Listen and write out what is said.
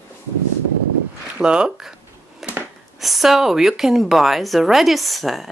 Look. So you can buy the ready set.